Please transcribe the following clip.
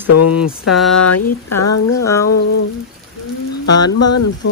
ส่งสายตาเหงา ผ่านม่านฝ